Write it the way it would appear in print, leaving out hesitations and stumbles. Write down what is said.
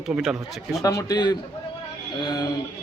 কত মিটার হচ্ছে কি? মোটামুটি।